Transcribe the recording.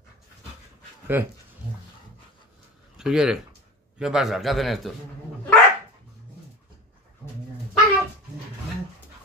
¿Qué? ¿Qué quieres? ¿Qué pasa? ¿Qué hacen estos?